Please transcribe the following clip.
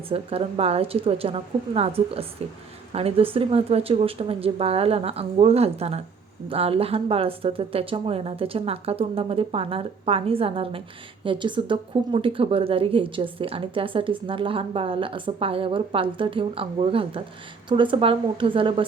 कारण बाळाची त्वचा ना खूप नाजूक असते. आणि दुसरी महत्त्वाची गोष्ट म्हणजे बाळाला ना अंघोळ घालताना, लहान बाळ असतं तर त्याच्यामुळे ना त्याच्या नाकातोंडामध्ये पाणी जाणार नाही याचीसुद्धा खूप मोठी खबरदारी घ्यायची असते. आणि त्यासाठीच ना लहान बाळाला असं पायावर पालथं ठेवून अंघोळ घालतात. थोडंसं बाळ मोठं झालं,